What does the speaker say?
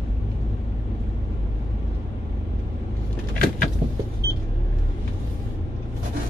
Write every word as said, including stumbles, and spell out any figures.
(no speech)